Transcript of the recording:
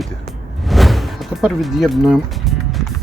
А тепер від'єднуємо.